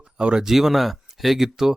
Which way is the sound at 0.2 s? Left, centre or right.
Right.